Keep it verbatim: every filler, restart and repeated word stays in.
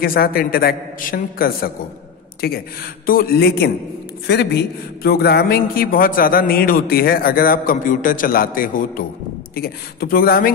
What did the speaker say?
के साथ इंटरेक्शन कर सको, ठीक है। तो लेकिन फिर भी प्रोग्रामिंग की बहुत ज़्यादा नीड होती है अगर आप कंप्यूटर चलाते हो तो, ठीक है। तो प्रोग्रामिंग।